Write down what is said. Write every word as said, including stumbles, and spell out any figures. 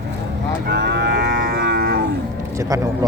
เจ็ดพันหกร้อย